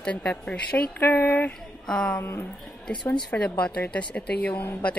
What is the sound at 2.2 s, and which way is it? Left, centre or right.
Speech, left.